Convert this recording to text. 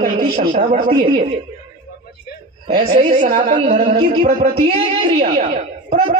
की क्षमता बढ़ती है। ऐसे ही सनातन धर्म की प्रत्येक क्रिया।